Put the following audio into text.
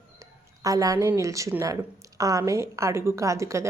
అలానే నిల్చున్నాడు. ఆమె అడుగు కాదు కదా.